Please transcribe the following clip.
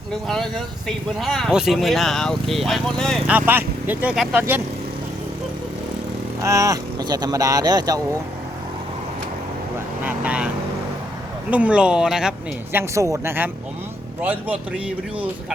1,000 45,000 โอ้45,000โอเค ไปหมดเลย อ่ะไป เดี๋ยวเจอกันตอนเย็น ไม่ใช่ธรรมดาเด้อเจ้าโอ ว่าหน้าตา นุ่มโลนะครับ นี่ยังโสดนะครับ ผมร้อยตำรวจตรีวิริยูสกัด